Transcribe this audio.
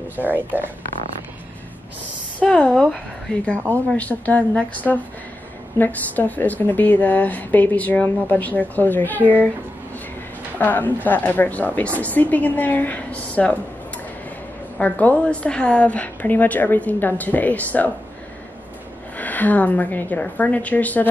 Are right there. So we got all of our stuff done. Next stuff is gonna be the baby's room. A bunch of their clothes are here. But Everett is obviously sleeping in there. So our goal is to have pretty much everything done today. So we're gonna get our furniture set